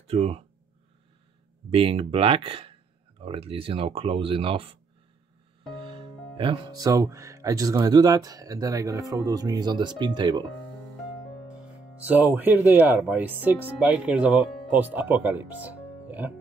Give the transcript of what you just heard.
To being black, or at least, you know, close enough. Yeah, so I'm just gonna do that, and then I'm gonna throw those minis on the spin table. So here they are, my 6 bikers of post-apocalypse. Yeah.